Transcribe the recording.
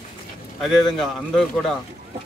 అదేవిధంగా అందరూ కూడా.